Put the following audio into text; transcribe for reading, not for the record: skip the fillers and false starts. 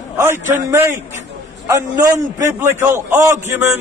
I can make a non-biblical argument.